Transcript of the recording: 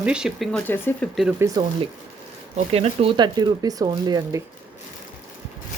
Shipping వచ్చేసి 50 rupees only, ఓకేనా? 230 rupees only అండి.